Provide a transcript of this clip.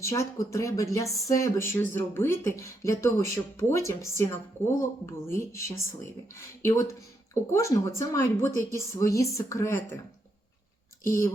Спочатку треба для себе щось зробити, для того, щоб потім всі навколо були щасливі. І от у кожного це мають бути якісь свої секрети. І